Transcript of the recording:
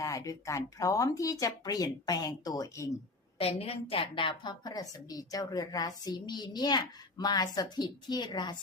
ได้ด้วยการพร้อมที่จะเปลี่ยนแปลงตัวเอง แต่เนื่องจากดาวพระพฤหัสบดีเจ้าเรือนราศีมีนเนี่ยมาสถิตที่รา